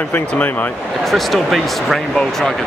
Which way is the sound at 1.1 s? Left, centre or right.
Centre.